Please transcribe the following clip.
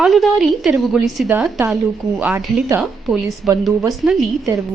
ಕಾಲುದಾರಿ ತೆರವುಗೊಳಿಸಿದ ತಾಲೂಕು ಆಡಳಿತ, ಪೊಲೀಸ್ ಬಂದೋಬಸ್ತ್ನಲ್ಲಿ ತೆರವು.